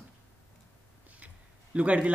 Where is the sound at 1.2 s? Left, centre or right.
Right.